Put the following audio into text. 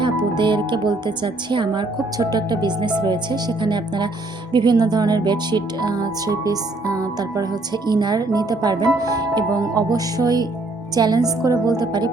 আপুদেরকে বলতে চাচ্ছি, আমার খুব ছোট্ট একটা বিজনেস রয়েছে, সেখানে আপনারা বিভিন্ন ধরনের bedsheet, three piece, তারপরে হচ্ছে ইনার নিতে পারবেন এবং অবশ্যই চ্যালেঞ্জ করে বলতে পারি।